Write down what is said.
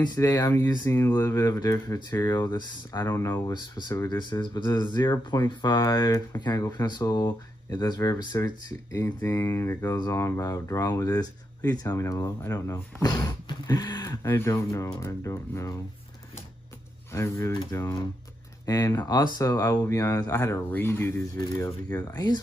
Today I'm using a little bit of a different material. This, I don't know what specific this is, but this is 0.5 mechanical pencil. It does very specific to anything that goes on about drawing with this. Please tell me down below. I don't know. I don't know. I don't know. I really don't. And also, I will be honest, I had to redo this video because I just